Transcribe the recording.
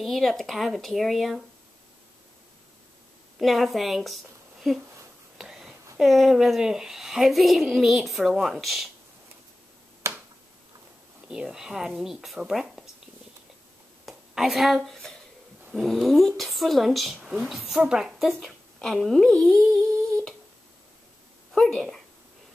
Eat at the cafeteria? No, thanks. I'd rather have eaten meat for lunch. You had meat for breakfast, you mean? I've had meat for lunch, meat for breakfast, and meat for dinner.